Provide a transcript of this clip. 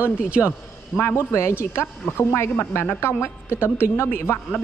Hơn thị trường. Mai mốt về anh chị cắt mà không may cái mặt bàn nó cong ấy, cái tấm kính nó bị vặn, nó.